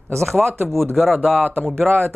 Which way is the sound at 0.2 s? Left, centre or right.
Centre.